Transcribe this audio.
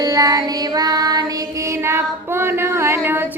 వానికి నప్పును అను.